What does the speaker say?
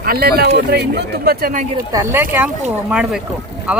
ಅಲ್ಲೆಲ್ಲ ಹೋದ್ರೆ ಇನ್ನೂ ತುಂಬಾ ಚೆನ್ನಾಗಿರುತ್ತೆ. ಅಲ್ಲೇ ಕ್ಯಾಂಪು ಮಾಡಬೇಕು.